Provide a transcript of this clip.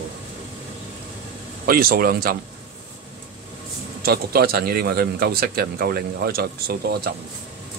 可以掃兩浸，再焗多一陣嘅，認為佢唔夠色嘅，唔夠靚嘅，可以再掃多一浸。